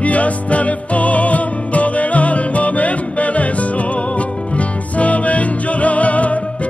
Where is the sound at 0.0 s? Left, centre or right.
Left.